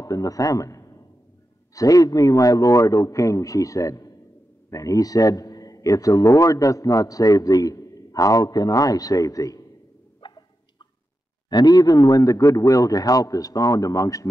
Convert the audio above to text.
In the famine. Save me, my Lord, O king, she said. And he said, If the Lord doth not save thee, how can I save thee? And even when the good will to help is found amongst